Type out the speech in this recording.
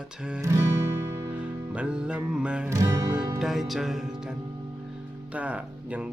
เธอ มันละเมอเมื่อได้เจอกัน ถ้ายัง